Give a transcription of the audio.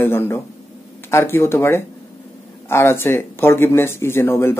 মেরুদণ্ড। আর কি হতে পারে? আর আছে forgiveness is a noble.